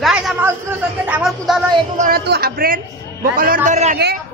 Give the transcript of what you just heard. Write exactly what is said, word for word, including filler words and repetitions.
Guys, আমাৰ স্কুলত চবতকৈ ডাঙৰ কোদাল হয় এইটো ল'ৰাটো হাফৰেন বকলৰ দৰে লাগে।